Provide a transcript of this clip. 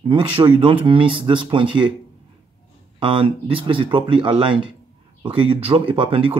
Make sure you don't miss this point here, and this place is properly aligned. Okay, you drop a perpendicular.